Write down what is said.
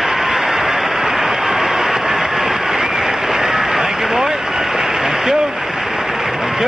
Thank you, boy. Thank you. Thank you.